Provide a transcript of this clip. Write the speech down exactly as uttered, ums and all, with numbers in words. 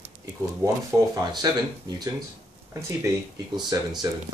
equals one four five seven newtons and T B equals seven seven